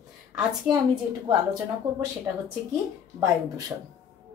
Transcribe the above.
আজকে আমি যেটুকু আলোচনা করব সেটা হচ্ছে কি বায়ু দূষণ।